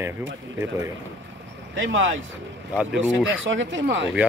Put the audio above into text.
Viu? Vê pra aí, ó. Tem mais. Gado de luxo. Soja tem mais.